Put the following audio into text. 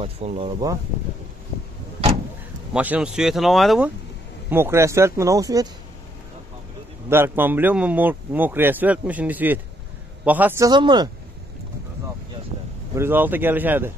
Smartfonlari bor. Mashinamiz цвет i nima edi bu? Мокрый asfaltmi, nima цвет? Dark Blue mi, мокрый asfaltmi, shunday цвет. Bahasi so'm buni? 106 kelishadi.